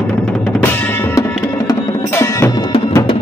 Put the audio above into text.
(no speech)